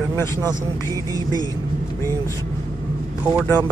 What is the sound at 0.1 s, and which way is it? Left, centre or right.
Speech, centre.